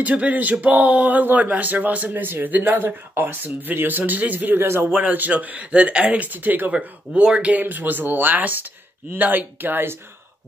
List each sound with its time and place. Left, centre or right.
0.0 s speech: right